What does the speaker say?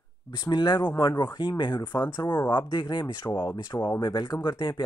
बिस्मिल्लाहिर्रहमानिर्रहीम, मैं हूं इरफान सरवर और आप देख रहे हैं mister wow. Mister wow में welcome करते हैं।